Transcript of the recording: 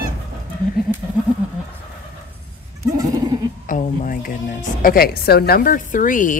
Oh my goodness. Okay, so number 3.